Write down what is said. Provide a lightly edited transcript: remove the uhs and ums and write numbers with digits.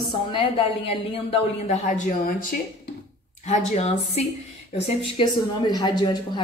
São, né, da linha Linda ou Linda Radiante, Radiance. Eu sempre esqueço o nome de Radiante com